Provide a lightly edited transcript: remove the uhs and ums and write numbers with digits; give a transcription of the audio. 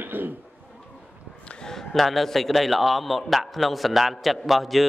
ណានៅសេចក្តីល្អមកដាក់ក្នុងសន្តានចិត្តរបស់យើ